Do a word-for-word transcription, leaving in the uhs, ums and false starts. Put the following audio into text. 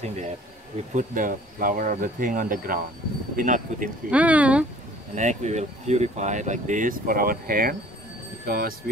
That we put the flower or the thing on the ground. We not put in here. Mm. And then we will purify like this for our hand because we.